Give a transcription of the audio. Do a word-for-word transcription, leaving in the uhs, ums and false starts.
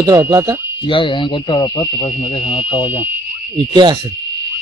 ¿Encontrado plata? Ya he encontrado la plata, por eso me dejan atado allá. ¿Y qué hacen?